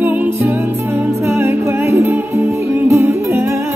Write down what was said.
ฉันทำเธอไกล 不了。